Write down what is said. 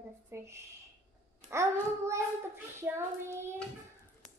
The fish. I want to play with the pajama.